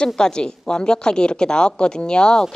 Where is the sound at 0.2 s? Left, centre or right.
Left.